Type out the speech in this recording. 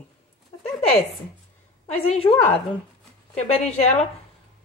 Até desce, mas é enjoado. Porque berinjela.